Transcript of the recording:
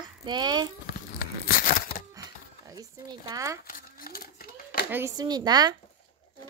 네. 여기 있습니다. 여기 있습니다.